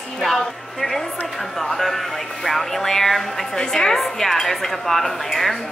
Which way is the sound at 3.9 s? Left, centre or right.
Centre.